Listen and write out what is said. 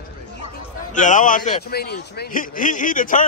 Yeah, that's why I said. He determined.